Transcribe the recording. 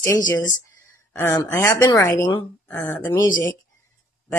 Stages. I have been writing the music, but